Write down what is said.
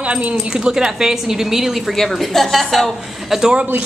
I mean, you could look at that face and you'd immediately forgive her because she's just so adorably